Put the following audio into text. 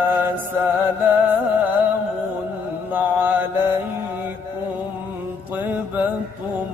سلام عليكم طبتم.